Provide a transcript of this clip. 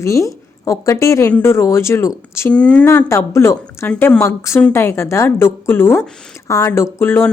ఇవి 1-2 రోజులు చిన్న టబ్బులో, అంటే మగ్స్ ఉంటాయి కదా డొక్కులు, ఆ డొక్కుల్లో.